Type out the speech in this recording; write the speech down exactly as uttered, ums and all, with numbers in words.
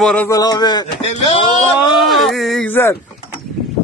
Hasan abi. Helal. İyi, güzel.